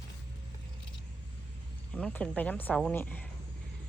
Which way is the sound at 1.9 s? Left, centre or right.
Centre.